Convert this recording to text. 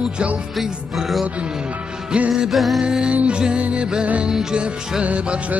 Udział w tej zbrodni. Nie będzie, nie będzie przebaczenia.